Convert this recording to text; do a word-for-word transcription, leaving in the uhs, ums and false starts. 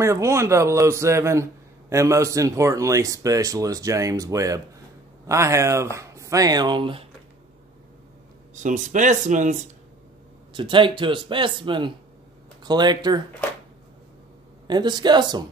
Of one double oh seven, and most importantly, Specialist James Webb. I have found some specimens to take to a specimen collector and discuss them.